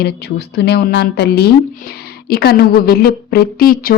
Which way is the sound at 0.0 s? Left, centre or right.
Left.